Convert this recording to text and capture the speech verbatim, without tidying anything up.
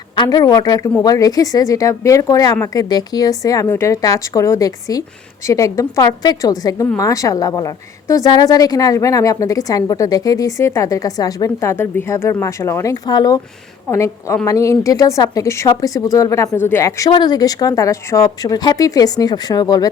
Under water একটা mobile রেখেছে, যেটা বের করে আমাকে দেখিয়েছে। আমি ওটা টাচ করেও দেখছি, সেটা একদম পারফেক্ট চলতেছে, একদম মাশাআল্লাহ বলার। তো যারা যারা এখানে আসবেন, আমি আপনাদেরকে সাইনবোর্ডটা দেখিয়ে দিয়েছি, তাদের কাছে আসবেন। তাদের বিহেভিয়ার মাশাআল্লাহ অনেক ভালো, অনেক মানে ইন ডিটেলস আপনাকে সব কিছু বুঝতে পারবেন। আপনি যদি একশো বারও জিজ্ঞেস করেন, তারা সব সময় হ্যাপি ফেস নিয়ে সবসময় বলবে।